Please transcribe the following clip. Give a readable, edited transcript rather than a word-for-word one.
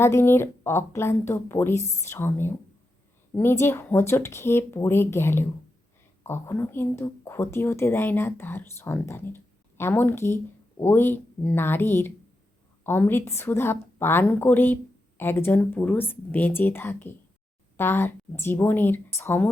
সারাদিনের অক্লান্ত পরিশ্রমেও নিজে হোঁচট খেয়ে পড়ে গেলেও কখনো কিন্তু ক্ষতি হতে দেয় না তার সন্তানের। এমনকি ওই নারীর অমৃতসুধা পান করেই একজন পুরুষ বেঁচে থাকে। তার জীবনের।